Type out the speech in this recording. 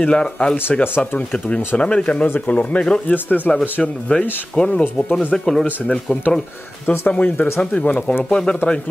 Similar al Sega Saturn que tuvimos en América, no es de color negro y esta es la versión beige con los botones de colores en el control. Entonces está muy interesante y bueno, como lo pueden ver, trae incluso